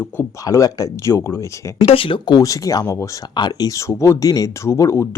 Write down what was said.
খুব ভালো একটা যোগ রয়েছে। এটা ছিল কৌশিকী অমাবস্যা, আর এই শুভ দিনে ধ্রুবর।